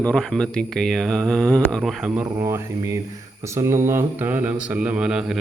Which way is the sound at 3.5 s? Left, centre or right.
Right.